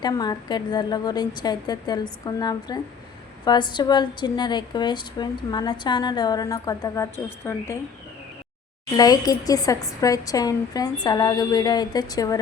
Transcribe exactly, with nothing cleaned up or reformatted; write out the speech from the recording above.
Market ధరల గురించి అయితే తెలుసుకుందాం friends. First of all చిన్న రిక్వెస్ట్ ఫ్రెండ్స్, మన ఛానల్ ఎవరైనా కొత్తగా చూస్తుంటే లైక్ ఇచ్చి సబ్స్క్రైబ్ చేయండి ఫ్రెండ్స్. అలాగే వీడియో అయితే చివరి.